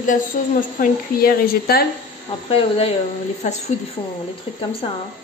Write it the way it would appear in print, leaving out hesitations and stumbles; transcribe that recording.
La sauce, moi je prends une cuillère et j'étale. Après, les fast-food, ils font des trucs comme ça, hein.